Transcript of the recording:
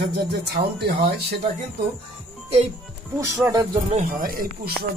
যে সাউন্ডটি হয় সেটা কিন্তু এই পুশ রডের জন্যই হয়। এই পুশ রড।